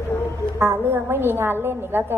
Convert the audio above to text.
หาเรื่องไม่มีงานเล่นอีกแล้วแก